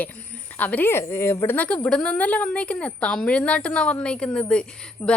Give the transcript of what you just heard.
അവർ എവിടെ നിന്നൊക്കെ, ഇവിടെ നിന്നല്ല വന്നേക്കുന്നത്, തമിഴ്നാട്ടിൽ നിന്നാണ് വന്നേക്കുന്നത്.